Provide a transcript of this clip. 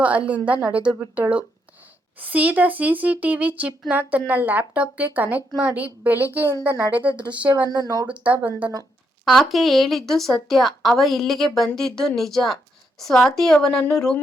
ಅಲ್ಲಿಂದ ನಡೆದುಬಿಟ್ಟಳು. ಸೀದಾ ಸಿಸಿಟಿವಿ ಚಿಪ್ನ ತನ್ನ ಲ್ಯಾಪ್ಟಾಪ್ಗೆ ಕನೆಕ್ಟ್ ಮಾಡಿ ಬೆಳಿಗ್ಗೆಯಿಂದ ನಡೆದ ದೃಶ್ಯವನ್ನು ನೋಡುತ್ತಾ ಬಂದನು. ಆಕೆ ಹೇಳಿದ್ದು ಸತ್ಯ, ಅವ ಇಲ್ಲಿಗೆ ಬಂದಿದ್ದು ನಿಜ. ಸ್ವಾತಿ ಅವನನ್ನು.